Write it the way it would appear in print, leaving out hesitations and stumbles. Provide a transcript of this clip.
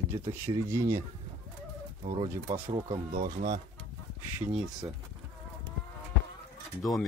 Где-то к середине, вроде по срокам, должна щениться. Домик.